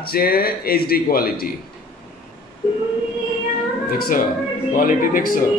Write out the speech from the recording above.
চেয়ে HD quality দেখছো, quality দেখছো।